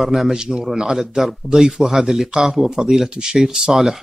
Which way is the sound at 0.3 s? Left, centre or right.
Centre.